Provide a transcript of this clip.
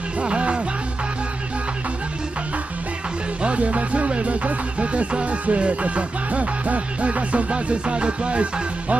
Ha ha. Oh, you meant to take us I got some vibes inside the place.